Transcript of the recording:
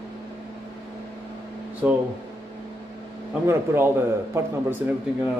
So I'm gonna put all the part numbers and everything in